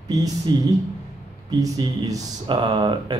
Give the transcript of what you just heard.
BC is